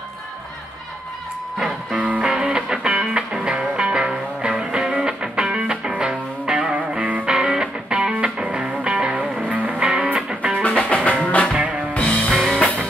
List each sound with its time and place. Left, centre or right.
2.0 s music: right
2.2 s music: centre
9.4 s music: right
9.8 s music: right
10.8 s music: left
12.0 s music: left
12.3 s music: centre